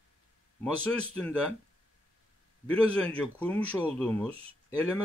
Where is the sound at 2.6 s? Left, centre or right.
Centre.